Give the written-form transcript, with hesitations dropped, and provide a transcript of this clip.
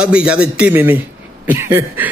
Be dza be te me ne.